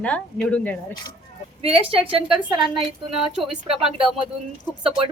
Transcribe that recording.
निवडून देणार. विरेश चडचणकर सरांना इथून 24 प्रभाग ड मधून खूप सपोर्ट.